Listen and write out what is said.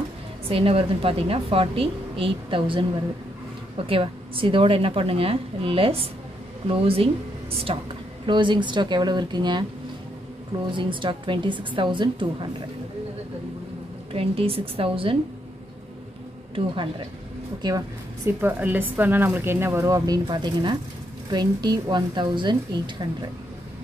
So என்ன வருதுன்னு பார்த்தீங்கன்னா 48,000 வருது. ஓகேவா? ஸோ இதோட என்ன பண்ணுங்கள்? Less closing stock. Closing stock எவ்வளோ இருக்குங்க? Closing stock 26,200, 26,200. ஓகேவா? ஸோ இப்போ லெஸ் பண்ணால் நம்மளுக்கு என்ன வரும் அப்படின்னு பார்த்தீங்கன்னா 21,800.